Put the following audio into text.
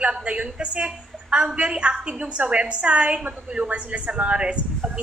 Club na yun kasi very active yung sa website, matutulungan sila sa mga recipe. Pag